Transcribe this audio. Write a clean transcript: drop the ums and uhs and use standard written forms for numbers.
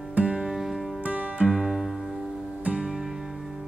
(no speech)